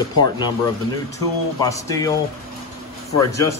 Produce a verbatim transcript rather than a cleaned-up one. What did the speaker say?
The part number of the new tool by Stihl for adjusting.